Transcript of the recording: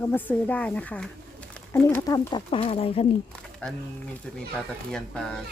ก็มาซื้อได้นะคะ อันนี้เขาทำจากปลาอะไรคะนี่ อันมีจะมีปลาตะเพียนปลา